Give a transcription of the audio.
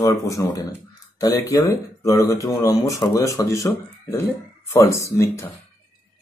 হওয়ার প্রশ্ন ওঠে না। তাহলে কি হবে? আয়তক্ষেত্র এবং রম্বস সর্বদা সদৃশ, এটা হলে ফলস, মিথ্যা।